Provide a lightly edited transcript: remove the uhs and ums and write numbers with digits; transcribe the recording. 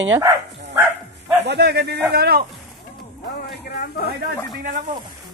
Niya? Bata, ganito na ano. Ay, dad, titingnan lang po.